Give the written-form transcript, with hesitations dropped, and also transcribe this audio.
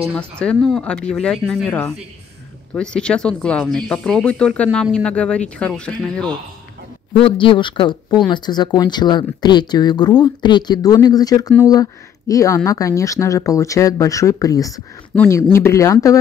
На сцену объявлять номера. То есть сейчас он главный. Попробуй только нам не наговорить хороших номеров. Вот девушка полностью закончила третью игру, третий домик зачеркнула. И она, конечно же, получает большой приз. Ну, не бриллиантовая.